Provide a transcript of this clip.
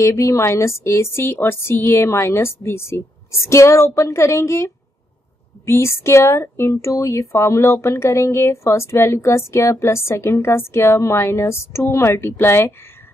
AB minus AC और CA minus BC। Square open करेंगे, B square into ये formula open करेंगे, first value का square plus second का square minus 2 multiply।